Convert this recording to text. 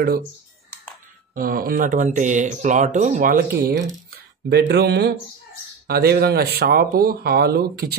ఉన్నటువంటి ప్లాటు. వాళ్ళకి బెడ్రూము, అదేవిధంగా shop, hall, kitchen.